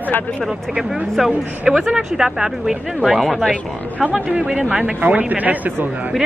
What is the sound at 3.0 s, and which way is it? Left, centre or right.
Speech, centre.